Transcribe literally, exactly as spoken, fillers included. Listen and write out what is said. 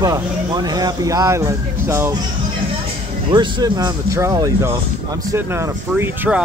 One happy island. So we're sitting on the trolley though. I'm sitting on a free trolley.